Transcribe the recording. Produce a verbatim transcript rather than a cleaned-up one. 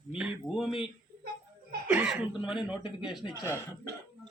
మీ భూమి తీసుకుంటున్నామని నోటిఫికేషన్ ఇచ్చారు.